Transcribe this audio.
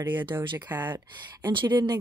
A Doja Cat, and she didn't.